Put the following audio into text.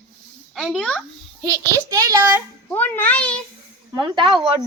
And you? He is tailor. Oh, nice. Mamta, what